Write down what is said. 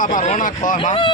Aba rona ko ma.